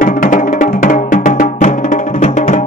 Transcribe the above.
(no speech)